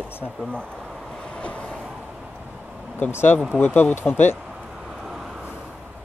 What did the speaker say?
Simplement. Comme ça, vous ne pouvez pas vous tromper.